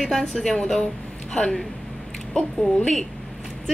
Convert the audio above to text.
这段时间我都很不鼓励。